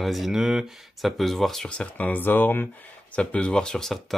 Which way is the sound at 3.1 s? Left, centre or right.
Left.